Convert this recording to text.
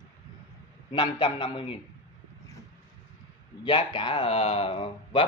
550.000. Giá cả quá.